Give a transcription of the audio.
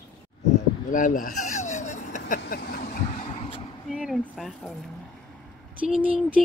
Wala na. Meron pa ako naman. Ching, ching.